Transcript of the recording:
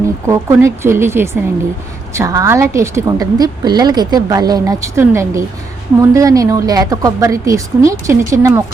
Coconut jelly చేశానండి. చాలా టేస్టీగా ఉంటుంది, పిల్లలకైతే భలే నచ్చుతుందండి. ముందుగా నేను లేత కొబ్బరి తీసుకుని చిన్న చిన్న ముక్కలు.